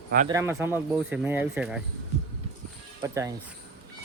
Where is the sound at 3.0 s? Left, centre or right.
Centre.